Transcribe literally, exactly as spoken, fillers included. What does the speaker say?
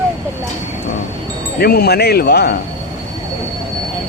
ನಿಮ್ಗೆ ಮನೆ ಇಲ್ವಾ?